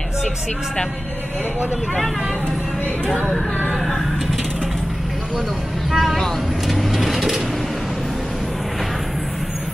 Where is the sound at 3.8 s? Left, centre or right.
Centre.